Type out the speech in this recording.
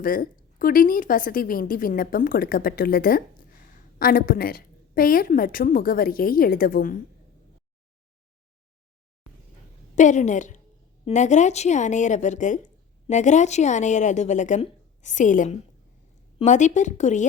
குடிநீர் வசதி வேண்டி விண்ணப்பம் கொடுக்கப்பட்டுள்ளது. அனுப்புனர் பெயர் மற்றும் முகவரியை எழுதவும். பெறுநர் நகராட்சி ஆணையர் அவர்கள், நகராட்சி ஆணையர் அலுவலகம், சேலம். மதிப்பிற்குரிய.